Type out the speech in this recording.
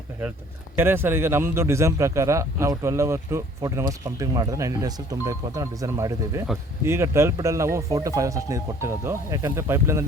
ಹೇಳ್ತೇನೆ. ಕೆರೆ ಸರ್, ಈಗ ನಮ್ಮದು ಡಿಸೈನ್ ಪ್ರಕಾರ ನಾವು 12 hour to 14 hours pumping ಮಾಡಿದ್ರೆ 90 ಡೇಸಲ್ಲಿ ತುಂಬಬೇಕು ಅಂತ ನಾವು ಡಿಸೈನ್ ಮಾಡಿದ್ದೀವಿ. ಈಗ ಟ್ರಯಲ್ ಪಿರಿಯಡಲ್ಲಿ ನಾವು 4 ಟು 5 ಅವರ್ಸ್ ಅಷ್ಟು ನೀರು ಕೊಟ್ಟಿರೋದು. ಯಾಕಂದರೆ ಪೈಪ್ಲೈನಲ್ಲಿ.